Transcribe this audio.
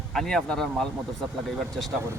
আনি আপনারা মাল মাদ্রাসাত লাগাইবার চেষ্টা করব।